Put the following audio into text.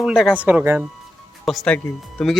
উল্টা কাজ করো কেন? অবস্থা কি? তুমি কি?